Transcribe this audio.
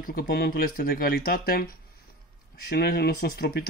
Pentru că pământul este de calitate și nu sunt stropite.